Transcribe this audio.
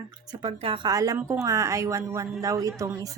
Sa pagkakaalam ko nga ay 1-1 daw itong isa.